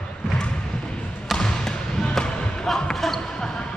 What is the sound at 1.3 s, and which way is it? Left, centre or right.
Basketball bounce, centre.